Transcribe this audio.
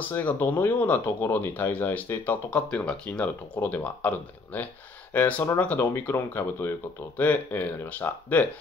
性がどのようなところに滞在していたとかっていうのが気になるところではあるんだけどね。その中でオミクロン株ということで、なりました。で、